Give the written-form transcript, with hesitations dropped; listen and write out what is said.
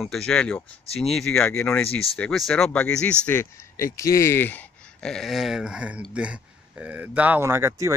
Montecelio significa che non esiste. Questa è roba che esiste e che dà una cattiva